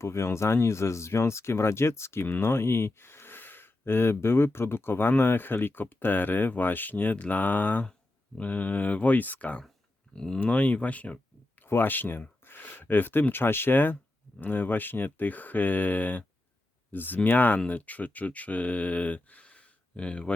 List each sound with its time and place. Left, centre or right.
0.0 s speech: left
10.2 s speech: centre
10.5 s speech: left
11.6 s speech: left